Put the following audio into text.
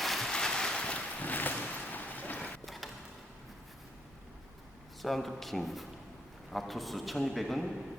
사운드킹 아토스 1200은